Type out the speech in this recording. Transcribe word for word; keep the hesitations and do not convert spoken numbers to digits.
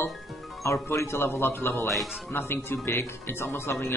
Our Ponyta leveled up to level eight. Nothing too big. It's almost leveling.